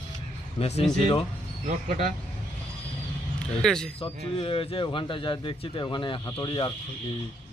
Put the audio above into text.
Machine ছিল। Rod কাটা। সব চুরি হয়েছে। ওখানটায় যা দেখছি তো ওখানে হাতুড়ি আর।